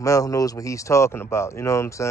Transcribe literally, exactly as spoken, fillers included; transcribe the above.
Mel knows what he's talking about. You know what I'm saying?